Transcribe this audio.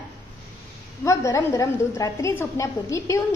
व गरम गरम दूध रात्री झोपण्यापूर्वी पिऊन.